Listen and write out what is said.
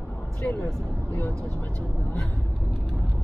트레일러에서 그 여자 아줌마 쳤나.